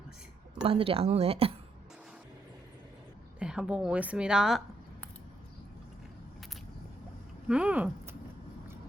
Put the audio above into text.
마늘이 안 오네. 네, 한번 먹어보겠습니다.